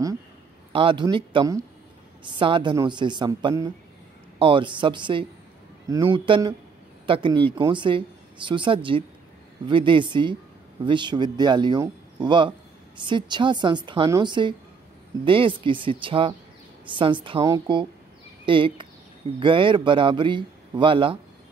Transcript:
आधुनिकतम साधनों से संपन्न और सबसे नूतन तकनीकों से सुसज्जित विदेशी विश्वविद्यालयों व शिक्षा संस्थानों से देश की शिक्षा संस्थाओं को एक गैर बराबरी वाला।